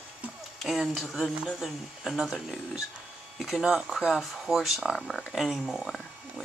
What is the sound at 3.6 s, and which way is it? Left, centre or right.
Speech, centre.